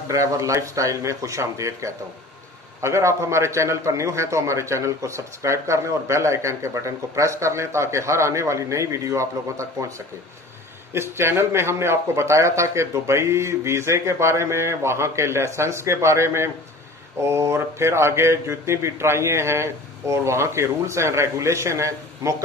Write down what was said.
Driver lifestyle में खुशामदीद कहता हूँ। अगर आप हमारे चैनल पर न्यू हैं तो हमारे चैनल को सब्सक्राइब कर लें और बेल आइकन के बटन को प्रेस कर लें ताकि हर आने वाली नई वीडियो आप लोगों तक पहुंच सके। इस चैनल में हमने आपको बताया था कि दुबई वीज़े के बारे में, वहां के लाइसेंस के बारे में और फिर आगे जितनी भी ट्राइयाँ हैं और वहां के rules and regulation हैं।